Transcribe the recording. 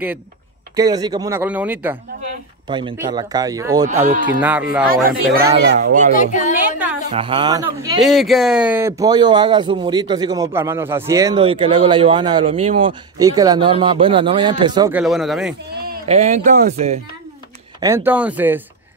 Que quede así como una colonia bonita? Pavimentar la calle, o adoquinarla, o empedrada, o algo. Ajá. Y que Pollo haga su murito así como hermanos haciendo, y que luego la Joana haga lo mismo, y que la Norma, bueno, la Norma ya empezó, que es lo bueno también. Entonces,